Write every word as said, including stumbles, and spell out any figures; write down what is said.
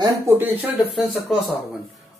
And potential difference across R one.